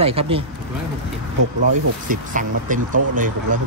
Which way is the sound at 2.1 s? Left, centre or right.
Right.